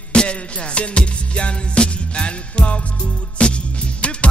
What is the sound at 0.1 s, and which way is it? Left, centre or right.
Music, left.